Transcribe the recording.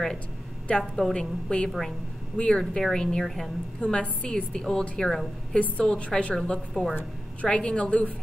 Death boding, wavering, weird very near him, who must seize the old hero, his sole treasure look for, dragging aloof.